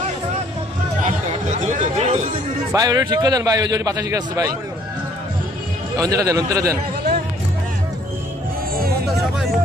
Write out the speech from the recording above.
ভাই ওটা ঠিক করে দেন ভাই, ওই যে বাতাস ঠিক আছে ভাই, অন্তরা দেন, অন্তরা দেন।